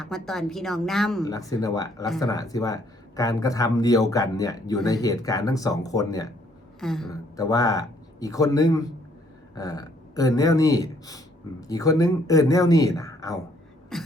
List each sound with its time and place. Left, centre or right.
0.0 s a woman's voice: centre
7.3 s a man's voice: centre
13.9 s beatboxing: centre